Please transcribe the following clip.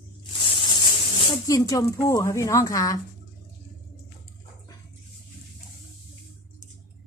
ก็กินชมพู่ค่ะพี่น้องค่ะ